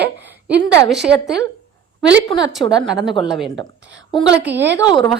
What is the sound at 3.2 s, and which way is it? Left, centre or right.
Speech, centre.